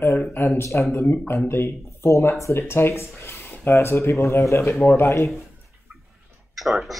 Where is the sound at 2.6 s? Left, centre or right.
Left.